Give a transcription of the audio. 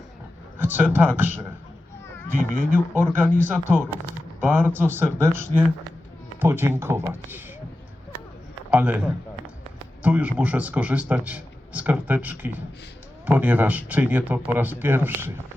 Chcę także w imieniu organizatorów bardzo serdecznie podziękować. Ale tu już muszę skorzystać z karteczki, ponieważ czynię to po raz pierwszy.